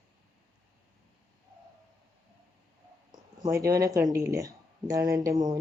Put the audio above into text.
മരുവനെ കണ്ടില്ലേ? ഇതാണ് എന്റെ മോൻ.